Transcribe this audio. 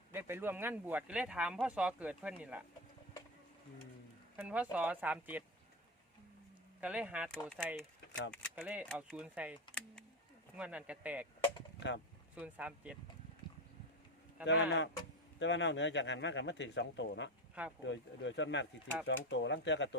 ได้ไปร่วมงานบวชก็เลยถาม พ.ศ. เกิดเพิ่นนี่ล่ะ เพิ่น พ.ศ. 37 ก็เลยหาตัวใส่ ครับ ก็เลยเอา 0 ใส่ งวดนั้นก็แตก ครับ 037 แต่ว่านอกเหนือจากนั้นมาก็มาถืกสองโตเนาะ ครับผม โดยส่วนมากที่ถืกสองโต ลางเทื่อก็โ